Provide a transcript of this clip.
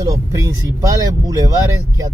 Los principales bulevares que